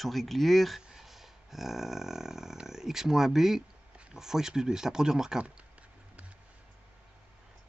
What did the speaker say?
Régulière, x moins b fois x plus b. C'est un produit remarquable.